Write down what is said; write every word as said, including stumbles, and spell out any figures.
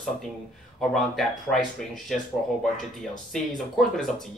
Something around that price range just for a whole bunch of D L Cs. Of course, but it's up to